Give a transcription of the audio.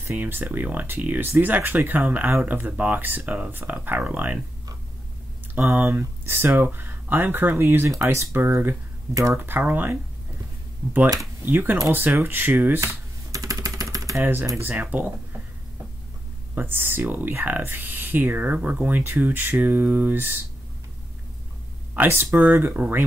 Themes that we want to use. These actually come out of the box of Powerline. So I'm currently using Iceberg Dark Powerline, but you can also choose, as an example, let's see what we have here. We're going to choose Iceberg.